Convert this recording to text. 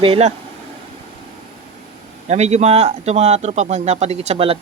Bella. Yan, medyo ito mga tropa, pag napadikit sa balat.